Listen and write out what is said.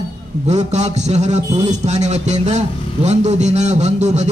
ಗೋಕಾಕ್ ಶಹರ ಪೊಲೀಸ್ ಠಾಣೆ ವತಿಯಿಂದ ಒಂದು ದಿನ ಒಂದು ಬದಿ.